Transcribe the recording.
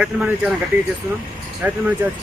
ప్రయత్నం అనేది చాలా గట్టిగా చేస్తున్నాం. ప్రయత్నం అనేది చాలా.